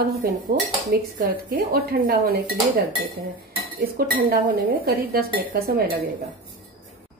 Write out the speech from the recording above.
अब हम इनको मिक्स करके और ठंडा होने के लिए रख देते हैं। इसको ठंडा होने में करीब 10 मिनट का समय लगेगा।